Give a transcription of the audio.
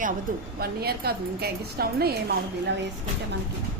అవ్వదు. 1 ఇయర్ కాదు, ఇంకా ఎక్స్ట్రా ఉన్నా ఏం అవ్వదు. ఇలా వేసుకుంటే మనకి.